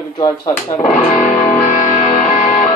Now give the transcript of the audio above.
Overdrive type treble.